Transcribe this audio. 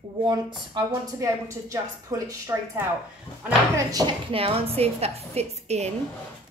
I want to be able to just pull it straight out. And I'm going to check now and see if that fits in.